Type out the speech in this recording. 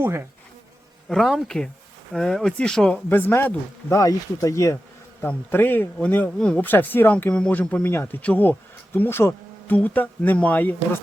Друге, рамки, оці, що без меду, да, їх тут є там три, вони, ну, взагалі всі рамки ми можемо поміняти. Чого? Тому що тут немає.